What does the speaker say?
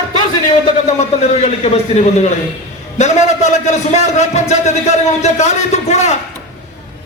ತೋರಿಸಿ ನೀವು ಅಂತಕ್ಕಂಥ ಮತ್ತೆ ನೆರವೇರಲಿಕ್ಕೆ ಬಸ್ತೀನಿ ಬಂಧುಗಳೇ. ನೆಲಮಂಗಲ ತಾಲೂಕಲ್ಲಿ ಸುಮಾರು ಗ್ರಾಮ ಪಂಚಾಯತ್ ಅಧಿಕಾರಿಗಳು ಹುದ್ದೆ ಖಾಲಿ ಇದ್ದು ಕೂಡ.